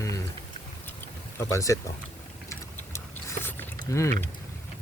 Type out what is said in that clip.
Pansit, oh.